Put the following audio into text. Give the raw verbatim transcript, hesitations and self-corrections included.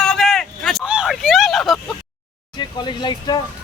হবে। আর কি হলো? কলেজ লাইফটা।